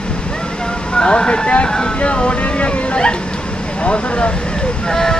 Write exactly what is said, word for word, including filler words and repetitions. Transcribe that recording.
තව සෙට් එකක් හිටියා වෝටර් ඒරියා කියලා. අවසර.